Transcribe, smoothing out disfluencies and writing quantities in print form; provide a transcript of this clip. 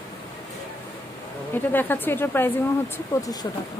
এটা দেখাচ্ছি, এটার প্রাইসিংও হচ্ছে 2500 টাকা।